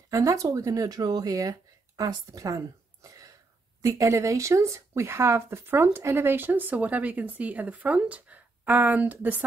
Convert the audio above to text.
And that's what we're going to draw here as the plan. The elevations, we have the front elevation, so whatever you can see at the front, and the